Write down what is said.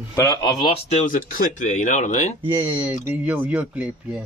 But I've lost, there was a clip there, you know what I mean? Yeah. Your clip, yeah.